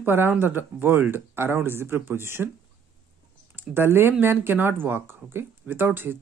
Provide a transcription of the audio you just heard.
Around the world, around is the preposition. The lame man cannot walk, okay, without his.